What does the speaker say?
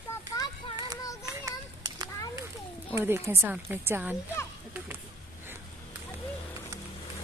वो देखें सामने चांद।